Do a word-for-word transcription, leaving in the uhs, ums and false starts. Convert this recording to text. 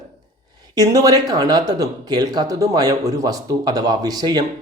ഇന്നുവരെ കാണാത്തതും കേൾക്കാത്തതുമായ ഒരു വസ്തു അഥവാ വിഷയം.